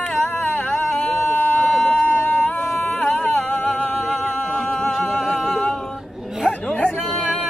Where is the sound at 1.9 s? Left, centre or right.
Left.